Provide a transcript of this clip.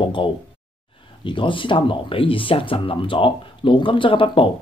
報告。如果斯塔羅比爾斯克震冧咗，盧金州嘅北部。